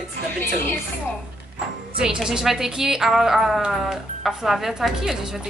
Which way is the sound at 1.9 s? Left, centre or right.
Centre.